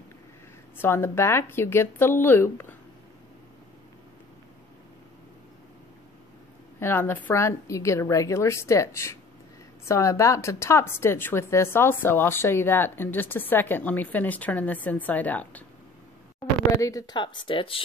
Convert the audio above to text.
So on the back you get the loop, and on the front you get a regular stitch. So I'm about to top stitch with this also. I'll show you that in just a second. Let me finish turning this inside out. We're ready to top stitch.